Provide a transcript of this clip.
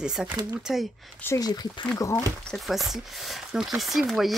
Des sacrées bouteilles. Je sais que j'ai pris plus grand cette fois-ci. Donc ici, vous voyez,